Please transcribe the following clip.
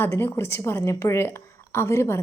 അതിനെക്കുറിച്ച് പറഞ്ഞപ്പോൾ അവർ.